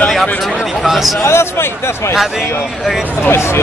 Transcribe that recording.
The opportunity cost. Oh, that's my having a